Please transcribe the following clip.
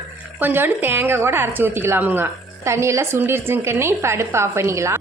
கொஞ்சோண்டு தேங்காய் கூட அரைச்சி ஊற்றிக்கலாமுங்க. தண்ணியெல்லாம் சுண்டிருச்சுங்கன்னே இப்போ அடுப்பு ஆஃப் பண்ணிக்கலாம்.